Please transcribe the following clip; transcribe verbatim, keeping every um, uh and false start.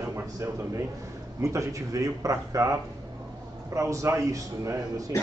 O Marcel também. Muita gente veio para cá para usar isso, né? Assim,